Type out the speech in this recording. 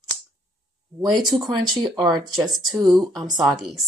Way too crunchy or just too soggy.